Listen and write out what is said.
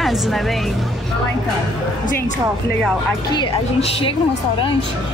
Né, bem? Vai lá então. Gente, ó, que legal. Aqui a gente chega no restaurante.